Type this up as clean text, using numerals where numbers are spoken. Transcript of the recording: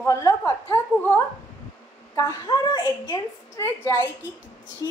ଭଲ କଥା କୁହ, କାହାର ଏଗେନଷ୍ଟରେ ଯାଇକି କିଛି।